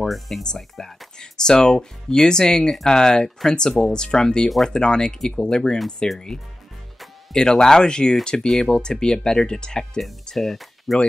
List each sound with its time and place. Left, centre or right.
0.0 s speech: centre
1.2 s speech: centre
10.3 s speech: centre